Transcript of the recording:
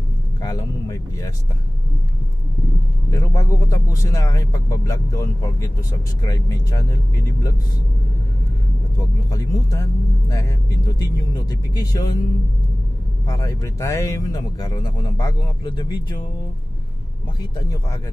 Kala mo may piyesta. Pero bago ko tapusin ang aking pagbablog, don't forget to subscribe my channel, PD Vlogs. At huwag nyo kalimutan na pindutin yung notification para every time na magkaroon ako ng bagong upload na video, makita nyo kaagad.